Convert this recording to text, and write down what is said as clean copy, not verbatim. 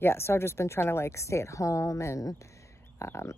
Yeah, so I've just been trying to like stay at home and